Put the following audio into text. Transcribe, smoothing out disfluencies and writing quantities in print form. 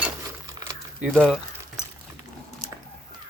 ഇത്.